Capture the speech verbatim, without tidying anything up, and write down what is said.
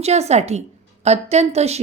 तुमच्यासाठी अत्यंत.